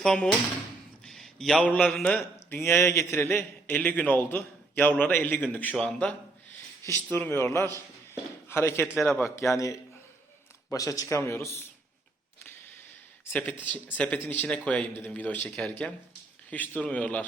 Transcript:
Pamuğun yavrularını dünyaya getireli 50 gün oldu. Yavruları 50 günlük şu anda. Hiç durmuyorlar. Hareketlere bak, yani başa çıkamıyoruz. Sepetin içine koyayım dedim video çekerken. Hiç durmuyorlar.